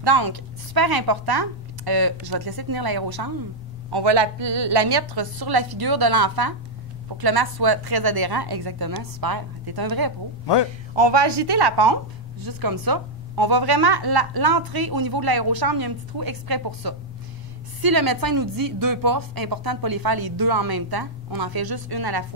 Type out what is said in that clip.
Donc, super important, je vais te laisser tenir l'aérochambre. On va la mettre sur la figure de l'enfant pour que le masque soit très adhérent. Exactement, super. T'es un vrai pro. Ouais. On va agiter la pompe, juste comme ça. On va vraiment l'entrer au niveau de l'aérochambre. Il y a un petit trou exprès pour ça. Si le médecin nous dit deux puffs, important de ne pas les faire les deux en même temps. On en fait juste une à la fois.